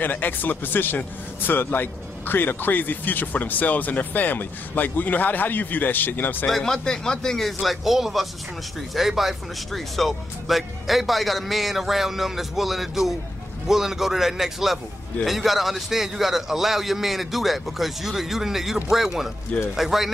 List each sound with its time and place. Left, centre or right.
0.0 s a man's voice: left
6.4 s speech: centre
7.4 s a man's voice: centre